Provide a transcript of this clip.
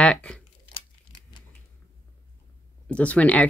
This one